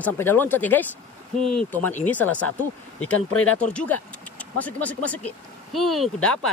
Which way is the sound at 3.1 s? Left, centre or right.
Left.